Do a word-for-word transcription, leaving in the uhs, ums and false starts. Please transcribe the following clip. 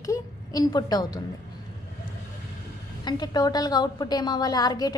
Input అవుతుంది. అంటే టోటల్గా అవుట్పుట్ ఏమవ్వాలి? Are gate.